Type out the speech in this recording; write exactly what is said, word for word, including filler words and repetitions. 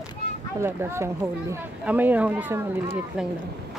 Wala daw siyang huli. Ah, may huli siya, maliliit lang daw.